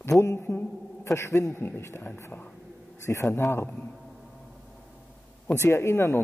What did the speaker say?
Wunden verschwinden nicht einfach, sie vernarben. Und sie erinnern